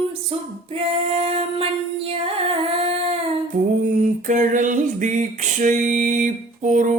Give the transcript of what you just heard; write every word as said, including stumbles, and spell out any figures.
சுப்பிரமணிய. பூங்கழல் தீட்சை பொருள்.